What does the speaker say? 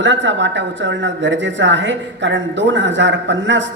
मोलाचा वाटा उचलणं गरजेचं आहे, कारण 2050.